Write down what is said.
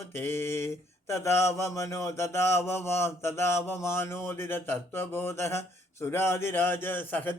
തേ തഥാവമാനോദിത തത്വബോധഃ സുരാതിരാജ സഹ.